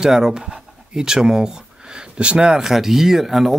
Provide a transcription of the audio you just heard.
Daarop, iets omhoog. De snaar gaat hier aan de